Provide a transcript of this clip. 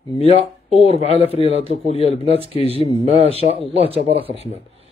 104,000 ريال هاد ال collier البنات، كيجي ما شاء الله تبارك الرحمن.